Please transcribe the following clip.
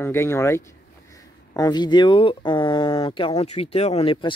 On gagne en like. En vidéo, en 48 heures, on est presque.